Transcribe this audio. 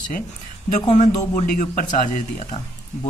से। देखो हमें दो बॉडी के ऊपर चार्जेस दिया था।